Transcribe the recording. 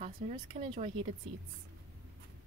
Passengers can enjoy heated seats.